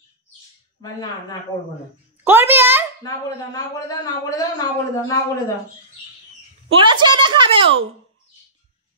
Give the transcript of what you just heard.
না না করবো না। করবি আর? না বলে দাও, না বলে দাও, না বলে দাও, না বলে দাও, না বলে দাও। বলেছে এটা খাবে ও।